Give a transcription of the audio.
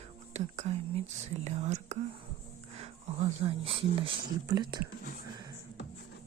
Вот такая мицеллярка. Глаза не сильно щиплет.